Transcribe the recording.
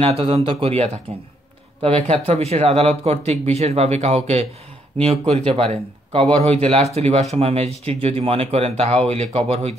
ময়নাতদন্ত করিয়া থাকেন। তবে ক্ষেত্র বিশেষ আদালত কর্তৃক বিশেষভাবে কাউকে নিয়োগ করিতে পারেন। কবর হইতে লাশ তুলিবার সময় ম্যাজিস্ট্রেট যদি মনে করেন, তাহা হইলে কবর হইতে।